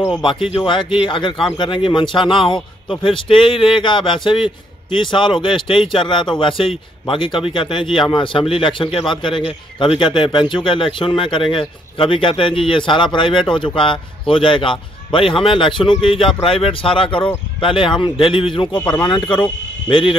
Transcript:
तो बाकी जो है कि अगर काम करने की मंशा ना हो तो फिर स्टे ही रहेगा। वैसे भी 30 साल हो गए स्टे ही चल रहा है, तो वैसे ही बाकी कभी कहते हैं जी हम असेंबली इलेक्शन के बाद करेंगे, कभी कहते हैं पंचों के इलेक्शन में करेंगे, कभी कहते हैं जी ये सारा प्राइवेट हो चुका है, हो जाएगा। भाई हमें इलेक्शनों की या प्राइवेट सारा करो, पहले हम डेली वेजरों को परमानेंट करो। मेरी।